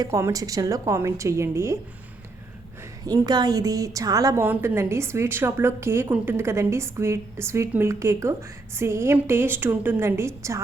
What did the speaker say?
Comment సెక్షన్లో comment చేయండి. ఇంకా ఇది చాలా బాగుంటుందండి. స్వీట్ షాప్లో కేక్ ఉంటుంది కదండి, sweet milk cake, same taste ఉంటుందండి.